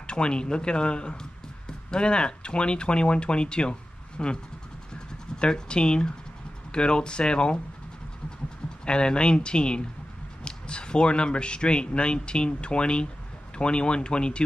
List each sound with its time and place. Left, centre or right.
0.0 s speech: left
4.9 s scratch: left
6.7 s speech: left
8.8 s speech: left